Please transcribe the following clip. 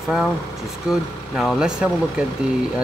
Found, which is good. Now let's have a look at the